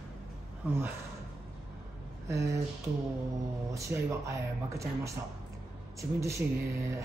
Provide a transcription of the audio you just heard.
試合は、負けちゃいました。自分自身、